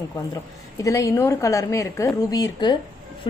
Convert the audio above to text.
வந்துடும். இதில் இன்னொரு கலருமே இருக்குது, ரூபி இருக்குது.